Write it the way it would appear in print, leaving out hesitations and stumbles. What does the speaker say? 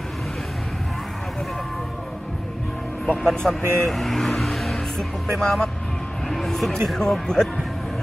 Bahkan sampe sungkun pe mamak, sude na mambuat.